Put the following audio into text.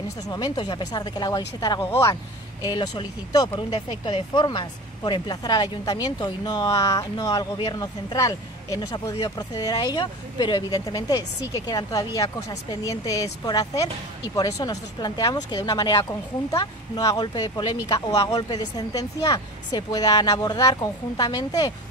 En estos momentos, y a pesar de que Lauaxetara Gogoan lo solicitó por un defecto de formas, por emplazar al ayuntamiento y no al gobierno central, no se ha podido proceder a ello, pero evidentemente sí que quedan todavía cosas pendientes por hacer y por eso nosotros planteamos que de una manera conjunta, no a golpe de polémica o a golpe de sentencia, se puedan abordar conjuntamente.